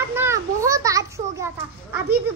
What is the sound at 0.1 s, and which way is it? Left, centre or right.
Children playing, centre.